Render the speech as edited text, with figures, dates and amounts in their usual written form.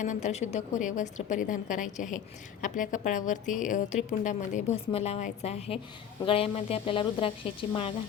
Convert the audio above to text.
त्यानंतर शुद्ध कोरे वस्त्र परिधान करायचे आहे. आपल्या कपाळावरती त्रिपुंडामध्ये भस्म लावायचं आहे. गळ्यामध्ये आपल्याला रुद्राक्षाची माळ.